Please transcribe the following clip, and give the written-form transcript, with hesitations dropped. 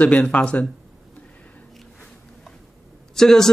这边发生。这个是。